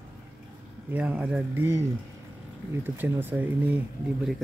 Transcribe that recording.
yang ada di YouTube channel saya ini diberi.